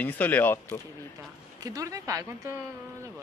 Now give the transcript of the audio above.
Inizio alle 8. Che vita. Che turni fai? Quanto lavori?